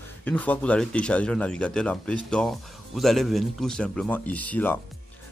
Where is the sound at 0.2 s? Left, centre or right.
Centre.